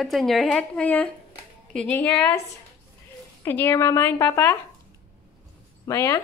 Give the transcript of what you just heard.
What's on your head, Maya? Can you hear us? Can you hear Mama and Papa? Maya?